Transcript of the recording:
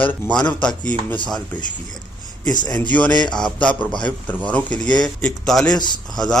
मानवता की मिसाल पेश की है। इस NGO ने आपदा प्रभावित परिवारों के लिए 41,000।